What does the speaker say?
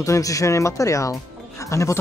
To mi přišel jiný materiál. A nebo to